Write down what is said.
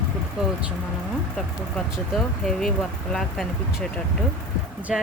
కుట్టుకోవచ్చు మనము తక్కువ ఖర్చుతో హెవీ వర్క్ లా కనిపించేటట్టు.